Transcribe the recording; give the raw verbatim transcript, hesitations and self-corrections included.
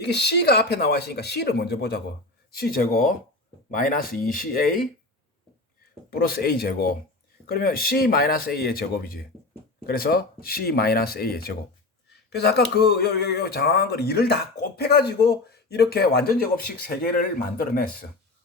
이게 C가 앞에 나와 있으니까 C를 먼저 보자고. C 제곱 마이너스 이씨에이 플러스 A 제곱. 그러면 C 마이너스 A의 제곱이지. 그래서 C 마이너스 A의 제곱. 그래서 아까 그 요, 요, 요 장황한 걸 이를 다 곱해가지고 이렇게 완전 제곱식 세 개를 만들어냈어.